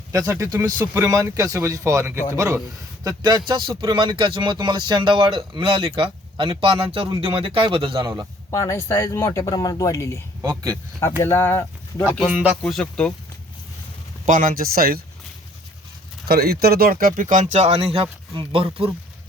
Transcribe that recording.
त्यासाठी तुम्ही सुप्रीमा आणि कॅल्शियमची फवारणी केली, बरोबर? तर त्याच्या सुप्रीमा आणि कॅल्शियममुळे तुम्हाला शेंडा वाढ मिळाली का आणि पानांच्या रुंदीमध्ये काय बदल जाणवला? पानाची साईज मोठ्या प्रमाणात वाढलेली आहे. आपल्याला दोडके आपण दाखवू शकतो पानांचे साईज, कारण इतर दोडका पिकांच्या आणि ह्या भरपूर.